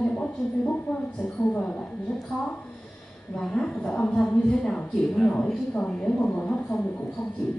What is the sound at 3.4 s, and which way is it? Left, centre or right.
A woman's voice, centre.